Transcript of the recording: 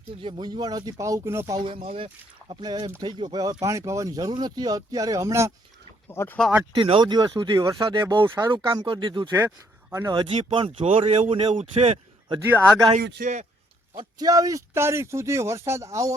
જે મૂંઝવણ હતી પાવું કે ન પાવું, એમ હવે આપણે એમ થઈ ગયું ભાઈ હવે પાણી પાવાની જરૂર નથી. અત્યારે હમણાં અથવા 8થી 9 દિવસ સુધી વરસાદે બહુ સારું કામ કરી દીધું છે અને હજી પણ જોર એવું ને એવું છે. હજી આગાહી છે 28 તારીખ સુધી વરસાદ આવો.